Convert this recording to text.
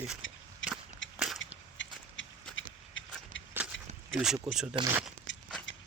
જોઈ શકો છો તમે.